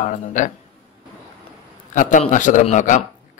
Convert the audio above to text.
കാണുന്നുണ്ട്. അത്തം നക്ഷത്രം നോക്കാം.